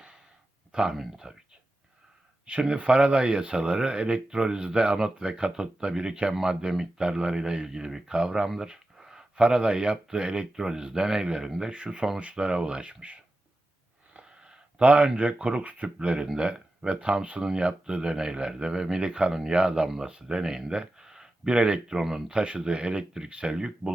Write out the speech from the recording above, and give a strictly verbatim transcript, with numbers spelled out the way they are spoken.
Tahmin tabii ki. Şimdi Faraday yasaları elektrolizde anot ve katotta biriken madde miktarlarıyla ilgili bir kavramdır. Faraday yaptığı elektroliz deneylerinde şu sonuçlara ulaşmış. Daha önce Crookes tüplerinde ve Thomson'ın yaptığı deneylerde ve Millikan'ın yağ damlası deneyinde bir elektronun taşıdığı elektriksel yük